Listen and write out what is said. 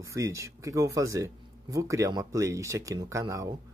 Fleet, o que que eu vou fazer? Vou criar uma playlist aqui no canal.